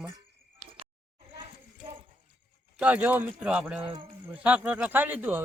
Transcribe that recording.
તો જો મિત્રો, આપણે શાક રોટલા ખાઈ લીધું હવે.